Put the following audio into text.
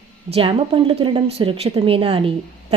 జామ పండ్లు తినడం సురక్షితమేనా అని.